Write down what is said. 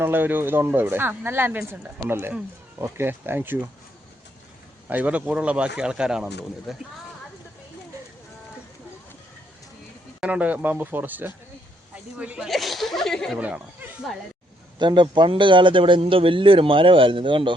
ഉള്ള ഒരു ഇതുണ്ടോ ഇവിടെ? നല്ല ആംബിയൻസ് ഉണ്ട്. ഉണ്ടല്ലേ? Okay, thank you. ഇവരുടെ കൂടെയുള്ള ബാക്കി ആൾക്കാരാണെന്ന് തോന്നിയത്. എങ്ങനെയുണ്ട് ബാമ്പു ഫോറസ്റ്റ്? അടിപൊളിയാണോ? ഇതുണ്ട്, പണ്ട് കാലത്ത് ഇവിടെ എന്തോ വലിയൊരു മരമായിരുന്നു. ഇത് കണ്ടോ?